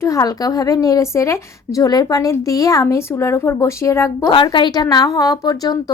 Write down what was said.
হালকাভাবে নেড়ে চেড়ে ঝোলের পানি দিয়ে আমি চুলার উপর বসিয়ে রাখবো। তরকারিটা না হওয়া পর্যন্ত।